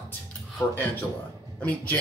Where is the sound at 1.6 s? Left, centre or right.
Centre.